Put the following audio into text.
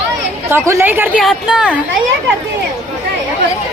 काकू, लई गर्दी आहात ना? नाही गर्दी.